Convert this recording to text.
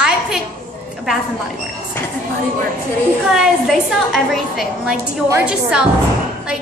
I pick Bath and Body Works. Bath and Body Works, it is. Because they sell everything. Like Dior just sells like.